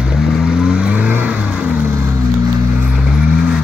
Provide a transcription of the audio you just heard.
(no speech)